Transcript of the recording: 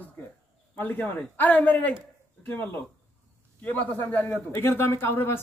মারলি কে আমারে? আরে মারি নাই। কে মারলো? কে মারতাছে আমি জানি না তো। এখানে তো আমি কাউরে।